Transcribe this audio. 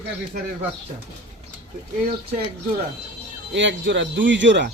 রেসারের বাচ্চা। তো এই হচ্ছে এক জোড়া, এই এক জোড়া, দুই জোড়া।